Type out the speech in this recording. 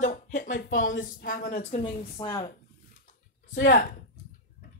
Don't hit my phone. This is happening. It's gonna make me slam it. So yeah.